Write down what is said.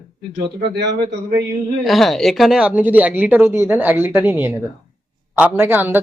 যতটা দেওয়া হবে ততটা ইউজ হয়ে। হ্যাঁ, এখানে আপনি যদি 1 লিটারও দিয়ে দেন, 1 লিটারই নিয়ে নেবেন। আপনাকে আন্দাজ।